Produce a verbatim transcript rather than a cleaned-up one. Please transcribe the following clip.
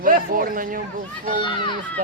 Забор, на нем был фол.